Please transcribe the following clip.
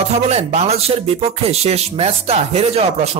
কথা বলেন বাংলাদেশের বিপক্ষে শেষ ম্যাচটা হেরে যাওয়া প্রসঙ্গে।